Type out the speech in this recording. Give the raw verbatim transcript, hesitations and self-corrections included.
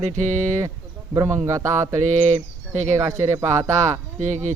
दिठे ब्रह्मंगता तळे. एक एक आश्चर्य पाहता ते एक.